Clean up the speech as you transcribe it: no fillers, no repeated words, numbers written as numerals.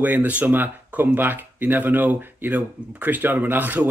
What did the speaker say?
Away in the summer, come back, you never know. You know, Cristiano Ronaldo.